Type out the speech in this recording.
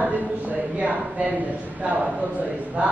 Tym, że ja będę czytała to, co jest